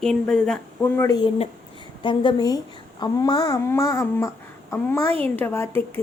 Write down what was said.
என்பதுதான் உன்னுடைய எண்ணம். தங்கமே, அம்மா அம்மா அம்மா அம்மா என்ற வார்த்தைக்கு.